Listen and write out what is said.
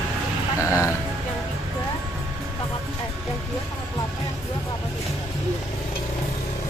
Yang tiga coklat, yang dua coklat kelapa, yang dua kelapa susu.